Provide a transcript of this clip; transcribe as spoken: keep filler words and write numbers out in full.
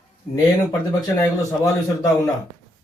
నేను ప్రతిపక్ష నాయకులు సవాలు విసురుతా ఉన్నా.